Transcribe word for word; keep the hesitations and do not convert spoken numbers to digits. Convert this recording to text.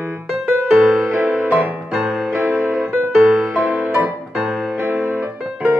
(no speech)